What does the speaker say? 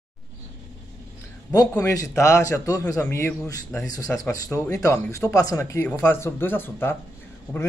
Bom começo de tarde a todos meus amigos das redes sociais que eu estou. Então, amigos, estou passando aqui, eu vou falar sobre dois assuntos, tá? O primeiro